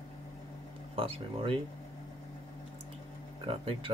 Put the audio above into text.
Fast memory, graphic.